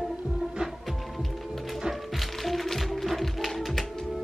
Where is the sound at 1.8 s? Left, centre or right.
Centre.